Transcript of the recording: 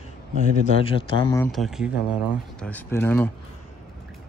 Na realidade já tá a manta aqui, galera, ó. Tá esperando.